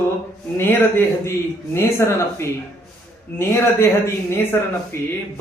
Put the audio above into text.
ನೇರ ದೇಹದಿ ನೇಸರನಪ್ಪಿ, ನೇರ ದೇಹದಿ ನೇಸರನಪ್ಪಿ.